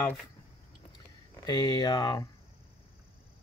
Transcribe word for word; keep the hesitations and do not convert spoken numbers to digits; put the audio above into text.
A uh,